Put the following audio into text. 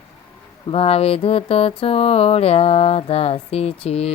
भावे धुतो चोळ्या दासीची.